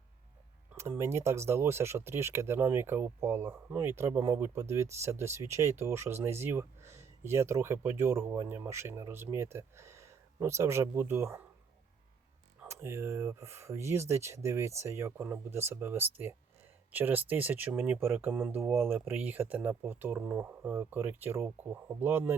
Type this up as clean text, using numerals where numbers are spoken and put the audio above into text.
Мені так здалося, що трішки динаміка упала. Ну і треба, мабуть, подивитися до свічей, тому що з низів є трохи подьоргування машини, розумієте? Ну, це вже буду їздити, дивитися, як вона буде себе вести. Через 1000 мені порекомендували приїхати на повторну коректировку обладнання.